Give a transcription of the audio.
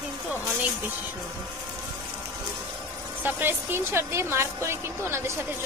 কিন্তু অনেক বেশি সুন্দর। তো আপনারা স্ক্রিনশট দিয়ে মার্ক করে কিন্তু ওনাদের সাথে।